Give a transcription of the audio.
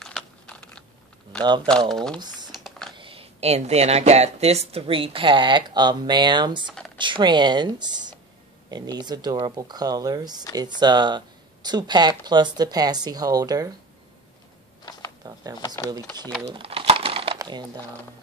Love those. And then I got this 3-pack of Mam's Trendz in these adorable colors. It's a 2-pack plus the passy holder. Thought that was really cute. And